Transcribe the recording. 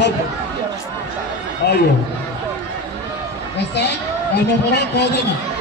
أيوه. يستعد المباراة القادمة.